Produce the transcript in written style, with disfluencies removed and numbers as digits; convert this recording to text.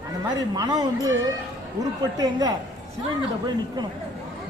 அந்த மாதிரி மனம் வந்து உருப்பட்டு எங்க சிவன்கிட்ட போய் நிற்கணும்.